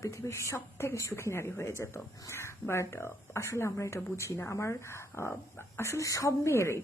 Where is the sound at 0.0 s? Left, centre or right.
Left.